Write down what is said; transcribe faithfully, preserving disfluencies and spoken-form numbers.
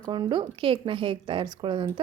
ಕೊಂಡು ಕೇಕ್ನ ಹೇಗೆ ತಯಾರಿಸ್ಕೊಳ್ಳೋದಂತ.